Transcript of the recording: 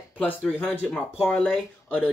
Plus 300, my parlay of the